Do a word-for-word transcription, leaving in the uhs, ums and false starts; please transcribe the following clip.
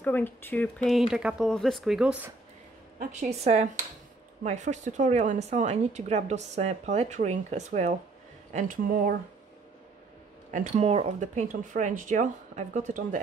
Going to paint a couple of the squiggles. Actually, it's uh, my first tutorial in the salon. I need to grab those uh, palette ring as well, and more and more of the Paint on French gel. I've got it on the